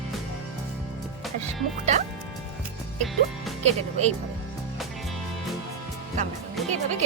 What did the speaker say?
আর মুখটা একটু কেটে নেবো এইভাবে, কামরাঙাগুলোকে এইভাবে।